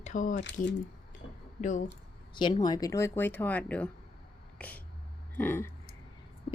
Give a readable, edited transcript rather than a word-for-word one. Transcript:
ทอดกิน ดู เขียนหวยไปด้วยกล้วยทอดดู ฮะ